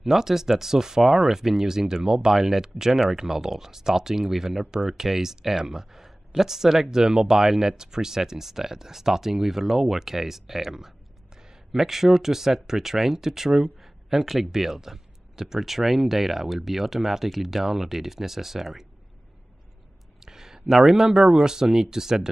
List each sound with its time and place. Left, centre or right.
0.0 s speech: centre
20.2 s a sound: centre
20.7 s speech: centre